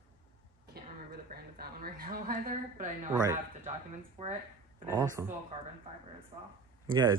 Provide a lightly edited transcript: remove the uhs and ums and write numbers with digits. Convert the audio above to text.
Can't remember the brand of that one right now either, but I know I have the documents for it. But awesome. It's full carbon fiber as well. Yeah,